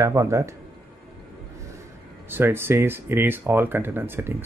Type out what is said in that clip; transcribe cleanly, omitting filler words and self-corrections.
Tap on that. So it says erase all content and settings.